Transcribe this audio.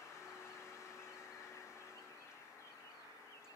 (no speech)